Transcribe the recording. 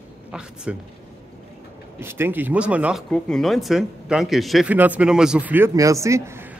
18. Ich denke, ich muss mal nachgucken. 19, danke. Chefin hat es mir nochmal souffliert, merci.